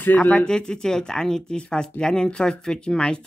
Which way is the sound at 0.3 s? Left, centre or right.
Centre.